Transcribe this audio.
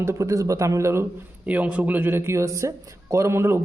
অন্ধ্রপ্রদেশ বা তামিলনাড়ু এই অংশগুলো জুড়ে কী হচ্ছে? করমণ্ডল।